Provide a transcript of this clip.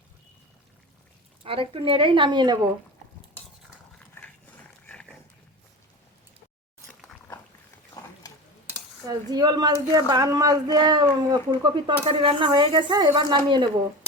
আর একটু নেড়েই নামিয়ে নেব। জিওল মাছ দিয়ে, বান মাছ দিয়ে ফুলকপির তরকারি রান্না হয়ে গেছে, এবার নামিয়ে নেব।